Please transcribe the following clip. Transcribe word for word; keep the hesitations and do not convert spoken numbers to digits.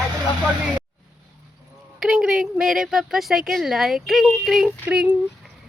ক্রিং ক্রিং, মেরে পাপা সাইকেল লায়ে, ক্রিং ক্রিং ক্রিং।